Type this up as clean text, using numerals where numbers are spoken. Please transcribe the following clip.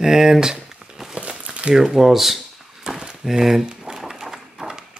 And here it was. And